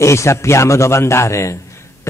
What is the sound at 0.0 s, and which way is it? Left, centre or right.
A man's voice, left.